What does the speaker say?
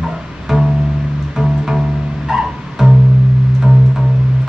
(no speech)